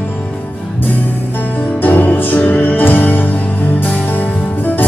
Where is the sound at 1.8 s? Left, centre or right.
Left.